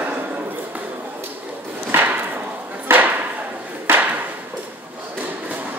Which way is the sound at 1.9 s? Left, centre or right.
Right.